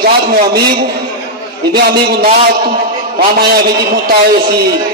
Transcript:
Obrigado, meu amigo. E meu amigo Nato. Amanhã vem de montar esse.